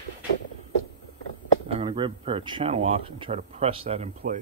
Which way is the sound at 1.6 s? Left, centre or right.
Right.